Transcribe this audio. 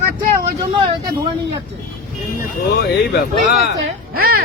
ওই জন্য একে ধরে নিয়ে যাচ্ছে। ও, এই ব্যাপার। হ্যাঁ।